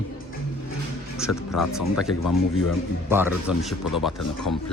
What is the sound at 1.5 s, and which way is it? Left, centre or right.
Speech, centre.